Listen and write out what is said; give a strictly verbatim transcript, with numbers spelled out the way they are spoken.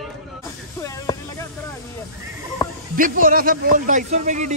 मुझे लगा अंदर आ गई है। डिप हो रहा था बॉल, ढाई सौ रुपए की।